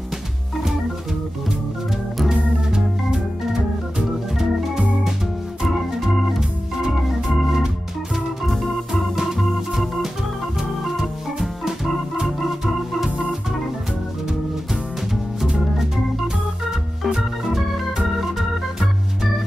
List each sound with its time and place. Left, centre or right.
2.2 s organ: centre
6.8 s organ: centre
9.1 s organ: centre
9.4 s organ: centre
17.1 s organ: centre